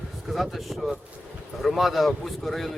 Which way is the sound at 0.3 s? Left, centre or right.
Centre.